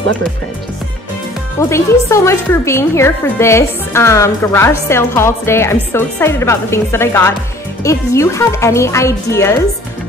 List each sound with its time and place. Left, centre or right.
1.6 s a woman's voice: centre